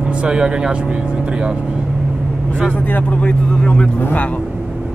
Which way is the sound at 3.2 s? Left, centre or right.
Left.